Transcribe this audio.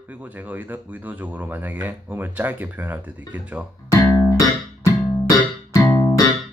그리고 제가 의도적으로 만약에 음을 짧게 표현할 때도 있겠죠.